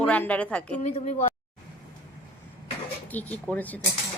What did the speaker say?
ওর আন্ডারে থাকে। তুমি তুমি বল। কি কি করেছে দেখো।